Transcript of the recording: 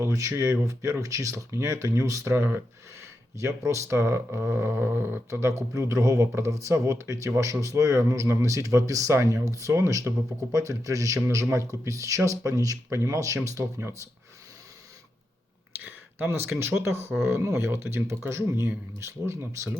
Получу я его в первых числах. Меня это не устраивает. Я просто тогда куплю другого продавца. Вот эти ваши условия нужно вносить в описание аукциона, чтобы покупатель, прежде чем нажимать «Купить сейчас», понимал, с чем столкнется. Там на скриншотах, ну, я вот один покажу, мне несложно абсолютно.